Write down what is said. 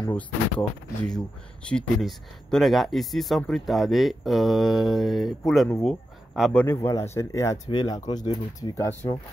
Pronostic du jour sur tennis. Donc les gars, ici sans plus tarder, pour les nouveaux, abonnez-vous à la chaîne et activez la cloche de notification.